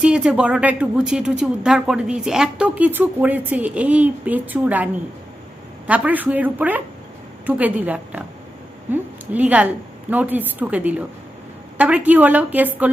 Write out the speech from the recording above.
গুছিয়েছে, বড়টা একটু গুছিয়ে টুচিয়ে উদ্ধার করে দিয়েছে, এত কিছু করেছে এই পেঁচু রানী। তারপরে শুয়ের উপরে ঠুকে দিল একটা লিগাল নোটিশ ঠুকে দিল। তারপরে কি হলো, কেস করলো।